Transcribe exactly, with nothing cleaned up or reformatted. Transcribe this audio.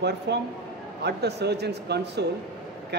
Performed at the surgeon's console.